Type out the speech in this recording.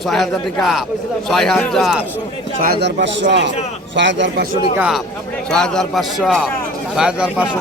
6000 টাকা, 6000, 6500, 6500 টাকা, 6500, 6500।